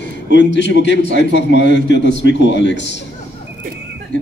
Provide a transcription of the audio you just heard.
Und ich übergebe jetzt einfach mal dir das Mikro, Alex.